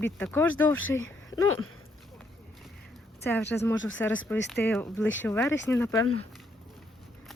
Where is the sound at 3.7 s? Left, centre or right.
Left.